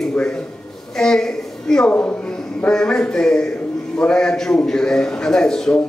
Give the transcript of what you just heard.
E io brevemente vorrei aggiungere adesso.